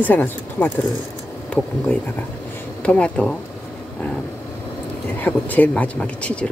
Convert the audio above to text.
신선한 토마토를 볶은 거에다가 토마토 하고 제일 마지막에 치즈를.